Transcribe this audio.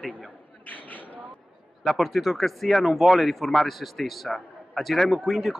La partitocrazia non vuole riformare se stessa. Agiremo quindi